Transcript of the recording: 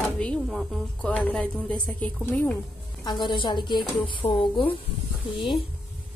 Vi um quadradinho desse aqui, comi um. Agora eu já liguei aqui o fogo e...